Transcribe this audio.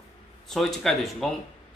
所以这届就是讲。